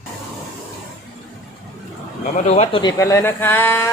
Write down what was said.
เรามาดูวัตถุดิบกันเลยนะครั